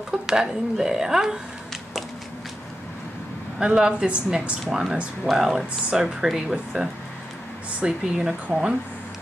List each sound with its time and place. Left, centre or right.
0.3 s speech: centre
3.5 s speech: centre
7.8 s speech: centre